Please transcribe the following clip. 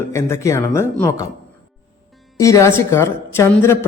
എന്തൊക്കെയാണെന്ന് നോക്കാം. ഈ രാശിക്കാർ ചന്ദ്ര